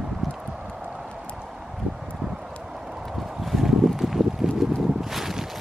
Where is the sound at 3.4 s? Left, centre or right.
Centre.